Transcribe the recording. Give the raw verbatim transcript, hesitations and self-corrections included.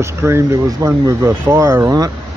Ice cream. There was one with a fire on it.